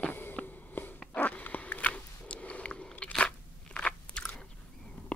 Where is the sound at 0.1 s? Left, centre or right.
Left.